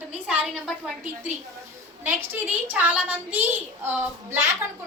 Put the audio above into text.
Sari number 23. Next ఇది చాలా మంది బ్లాక్ అనుకుంటారు.